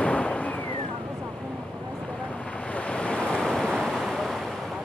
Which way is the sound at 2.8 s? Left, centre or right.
Left.